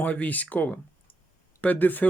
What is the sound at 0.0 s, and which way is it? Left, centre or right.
Speech, left.